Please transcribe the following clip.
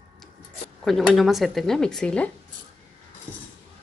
கொஞ்சம் கொஞ்சமாக சேர்த்துங்க மிக்சியில்.